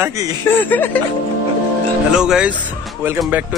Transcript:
Hello guys, welcome back to